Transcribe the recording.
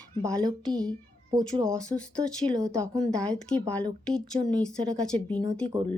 বালকটি প্রচুর অসুস্থ ছিল, তখন দায়ূদ কি বালকটির জন্য ঈশ্বরের কাছে বিনতি করল।